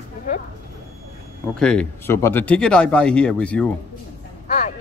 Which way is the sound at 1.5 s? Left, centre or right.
Centre.